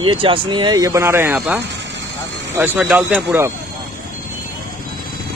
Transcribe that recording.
ये चाशनी है, ये बना रहे हैं आप, हाँ? और इसमें डालते हैं पूरा।